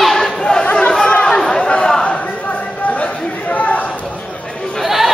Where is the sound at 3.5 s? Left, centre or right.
Left.